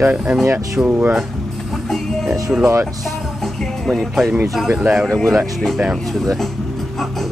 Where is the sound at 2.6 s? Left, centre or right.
Right.